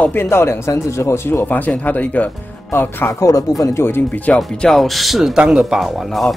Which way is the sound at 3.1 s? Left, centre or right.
Left.